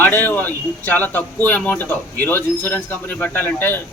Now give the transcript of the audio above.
వాడే చాలా తక్కువ అమౌంట్తో ఈరోజు ఇన్సూరెన్స్ కంపెనీ పెట్టాలంటే.